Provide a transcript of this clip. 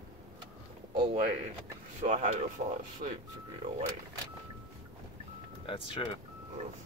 Awake, so I had to fall asleep to be awake. That's true.